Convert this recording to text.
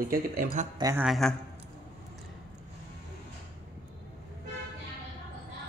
Chốt giúp em HE2 ha.